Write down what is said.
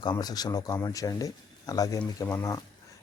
Comment సెక్షన్లో comment చేయండి. అలాగే మీకు ఏమన్నా